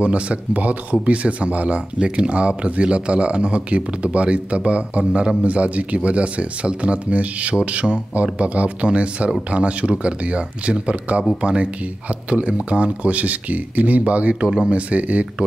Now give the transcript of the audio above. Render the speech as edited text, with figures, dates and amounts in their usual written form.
नसक बहुत खूबी से संभाला, लेकिन आप रज़ी अल्लाह ताला अन्हु की बुर्दबारी तबा और नरम मिजाजी की वजह से सल्तनत में शोरशों और बगावतों ने सर उठाना शुरू कर दिया, जिन पर काबू पाने की हत्तुल इम्कान कोशिश की। इन्हीं बागी टोलों में से एक।